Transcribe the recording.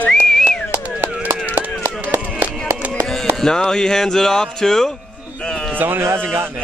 Now he hands it off to someone who hasn't gotten it.